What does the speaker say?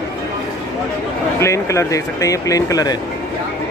Plain colour देख सकते हैं, ये प्लेन कलर है।